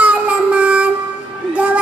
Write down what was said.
Kaalaman. Gawa.